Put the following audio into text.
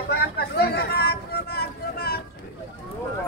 Gerobak, gerobak.